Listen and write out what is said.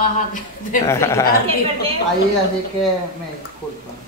Ahí, así que me disculpan.